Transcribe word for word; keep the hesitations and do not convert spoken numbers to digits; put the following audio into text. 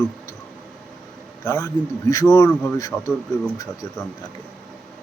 তারা কিন্তু ভীষণভাবে সতর্ক এবং সচেতন থাকে।